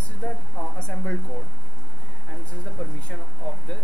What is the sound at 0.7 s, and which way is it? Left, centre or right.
Speech, centre.